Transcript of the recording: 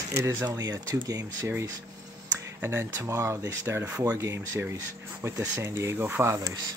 It is only a 2-game series. And then tomorrow they start a 4-game series with the San Diego Fathers.